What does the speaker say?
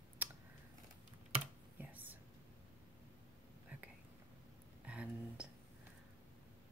Yes. Okay. And.